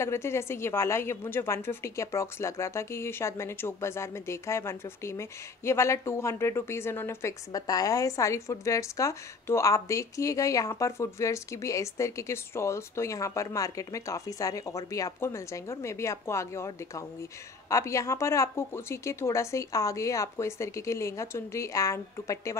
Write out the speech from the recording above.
लग रहे थे, जैसे ये वाला, ये मुझे 150 के अप्रॉक्स लग रहा था कि ये शायद मैंने चौक बाज़ार में देखा है 150 में। ये वाला 200 रुपीज़ इन्होंने फ़िक्स बताया है सारी फुटवेयर्स का। तो आप देखिएगा यहाँ पर फुटवेयर्स की भी इस तरीके के स्टॉल्स तो यहाँ पर मार्केट में काफ़ी सारे और भी आपको मिल जाएंगे और मैं भी आपको आगे और दिखाऊंगी। अब यहाँ पर आपको उसी के थोड़ा सा ही आगे आपको इस तरीके के लहंगा चुनरी एंड दुपट्टे।